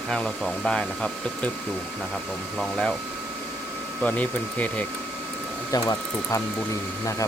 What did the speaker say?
ข้างละสองได้นะครับ ตึบๆอยู่นะครับ ผมลองแล้ว ตัวนี้เป็น K-Tech จังหวัดสุพรรณบุรีนะครับ